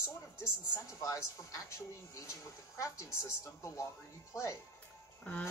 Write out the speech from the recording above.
Sort of disincentivized from actually engaging with the crafting system the longer you play.